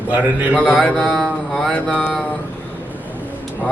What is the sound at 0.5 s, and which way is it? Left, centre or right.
Speech, centre.